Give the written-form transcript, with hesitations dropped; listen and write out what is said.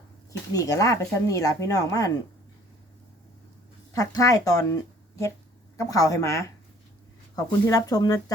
คลิปนี้ก็ลาไปซ้ำนี้ล่ะพี่น้องมาทักทายตอนเฮ็ดกับข้าวให้หมา ขอบคุณที่รับชมนะจ๊ะ